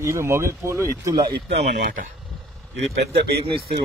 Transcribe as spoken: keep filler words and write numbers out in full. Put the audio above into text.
ఇవి మొగిలి పూలు ఇత్తుల ఇత్తామన్నమాట. ఇది పెద్ద బీర్నిస్తూ.